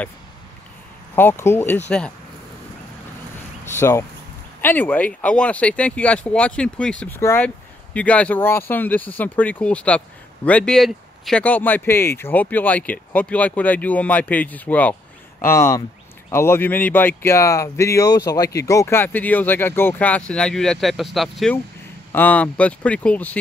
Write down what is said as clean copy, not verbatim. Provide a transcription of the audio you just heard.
How cool is that? So, anyway, I want to say thank you guys for watching. Please subscribe. You guys are awesome. This is some pretty cool stuff. Redbeard, check out my page. I hope you like it. Hope you like what I do on my page as well. I love your mini bike videos. I like your go-kart videos. I got go-karts and I do that type of stuff too. But it's pretty cool to see.